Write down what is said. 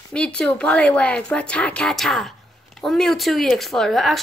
Mewtwo, Poliwag, Rattata, og Mewtwo EX for.